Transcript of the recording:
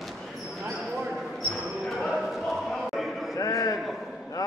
10,